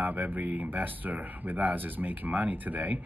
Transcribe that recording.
Every investor with us is making money today.